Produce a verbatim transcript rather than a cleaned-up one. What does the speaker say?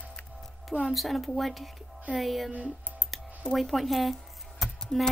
Right, I'm setting up a, wed a, um, a waypoint here.